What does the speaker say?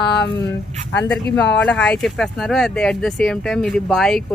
అందరికీ మా వాళ్ళు హాయ్ చెప్పేస్తున్నారు. At the same time ఇది బాయ్.